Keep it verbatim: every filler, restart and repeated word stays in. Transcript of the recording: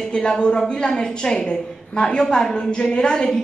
Perché lavoro a Villa Mercede, ma io parlo in generale di